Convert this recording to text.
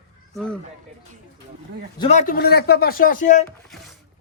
জুমার তুমি মনে রাখবা 580।